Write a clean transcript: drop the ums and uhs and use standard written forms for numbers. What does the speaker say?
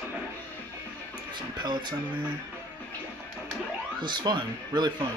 Some pellets in there. This is fun, really fun.